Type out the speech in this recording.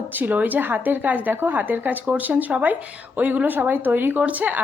হচ্ছিল। ওই যে হাতের কাজ দেখো, হাতের কাজ করছেন সবাই, ওইগুলো সবাই তৈরি করছে।